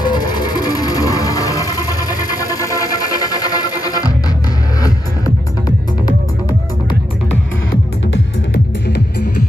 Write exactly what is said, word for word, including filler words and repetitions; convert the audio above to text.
(no speech)